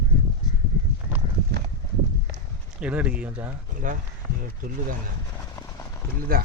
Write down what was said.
என்ன அடிக்க மச்சான்? இந்தா, துள்ளு தானே, துள்ளுதான்.